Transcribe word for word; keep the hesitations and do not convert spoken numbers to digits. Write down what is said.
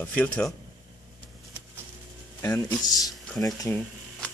Filter, and it's connecting.